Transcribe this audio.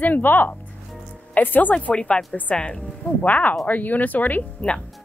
Involved? It feels like 45%. Oh, wow. Are you in a sorority? No.